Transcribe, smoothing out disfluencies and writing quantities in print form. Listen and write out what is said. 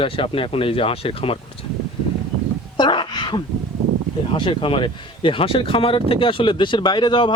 এসে আপনি এখন এই যে হাঁসের খামার করছেন, এই হাঁসের খামারের থেকে আসলে দেশের বাইরে যাওয়া।